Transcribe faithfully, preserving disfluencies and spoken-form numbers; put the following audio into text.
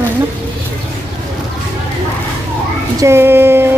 Nó. Chế.